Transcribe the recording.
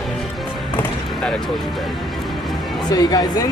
I thought I told you better. So you guys in?